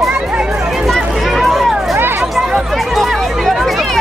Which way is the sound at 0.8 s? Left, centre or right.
Centre.